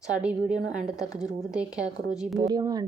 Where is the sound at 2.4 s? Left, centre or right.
Centre.